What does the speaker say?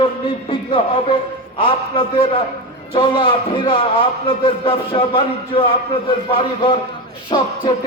নির্বিঘ্ন হবে। আপনাদের চলাফেরা, আপনাদের ব্যবসা বাণিজ্য, আপনাদের বাড়িঘর সবচেয়ে।